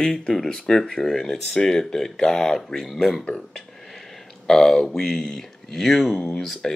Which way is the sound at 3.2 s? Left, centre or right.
Centre.